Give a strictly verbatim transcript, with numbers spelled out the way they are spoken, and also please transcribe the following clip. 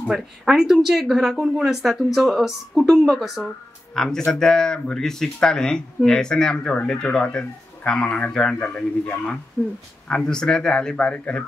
बरें, आनी तुमचे घरा कोण कोण आसता? तुमचो अ, कुटुंब कसो? आमचे सध्या भुरगीं शिकतालीं. हे दिसांनी आमचे व्हडले चेडूं आहा ते कामाक हांगा जॉयन जाल्ले युनिगॅमाक. हम्म. आनी दुसरे ते हालीं बारीक अशें.